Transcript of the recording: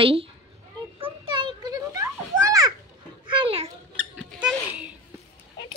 इकडून बोला. हा ना.